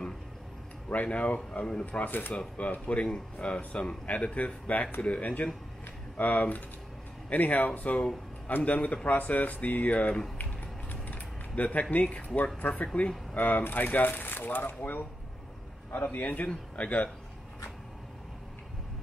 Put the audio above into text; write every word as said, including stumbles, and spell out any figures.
Right now, I'm in the process of uh, putting uh, some additive back to the engine. Um, anyhow, so I'm done with the process. The um, the technique worked perfectly. Um, I got a lot of oil out of the engine. I got